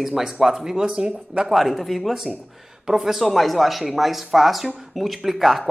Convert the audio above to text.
Mais 4,5 dá 40,5. Professor, mas eu achei mais fácil multiplicar